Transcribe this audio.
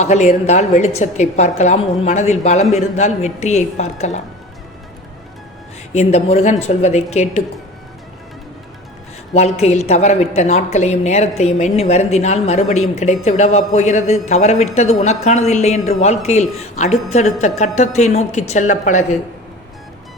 பகல் இருந்தால் வெளிச்சத்தை பார்க்கலாம். உன் மனதில் பலம் இருந்தால் வெற்றியை பார்க்கலாம். இந்த முருகன் சொல்வதை கேட்டுக்கோ. வாழ்க்கையில் தவறவிட்ட நாட்களையும் நேரத்தையும் எண்ணி வருந்தினால் மறுபடியும் கிடைத்து விடவா போகிறது? தவறவிட்டது உனக்கானது இல்லை என்று வாழ்க்கையில் அடுத்தடுத்த கட்டத்தை நோக்கி செல்ல பழகு.